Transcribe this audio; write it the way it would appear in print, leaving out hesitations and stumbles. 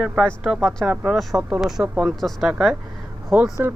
প্রাইসটাও পাচ্ছেন আপনারা 1750 টাকায়। হোলসেল।